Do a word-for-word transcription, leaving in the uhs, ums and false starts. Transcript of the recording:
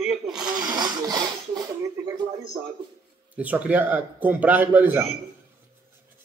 Queria comprar um imóvel absolutamente regularizado. Ele só queria comprar regularizado. E